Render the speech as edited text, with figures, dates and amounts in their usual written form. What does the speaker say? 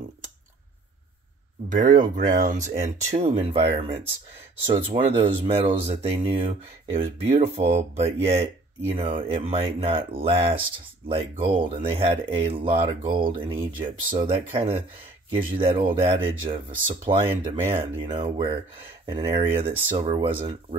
burial grounds and tomb environments. So it's one of those metals that they knew it was beautiful, but yet, you know, it might not last like gold. And they had a lot of gold in Egypt. So that kind of gives you that old adage of supply and demand, you know, where in an area that silver wasn't